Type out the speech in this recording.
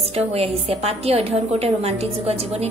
হৈ আহিছে। পাঠটি অধ্যয়ন কৰোঁতে ৰোমান্টিক যুগত জীৱনী।